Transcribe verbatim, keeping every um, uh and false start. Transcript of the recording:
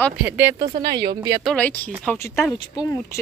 Ở phía đây tôi sẽ nói dùng bia tôi lấy chỉ học chỉ ta là chỉ bông một.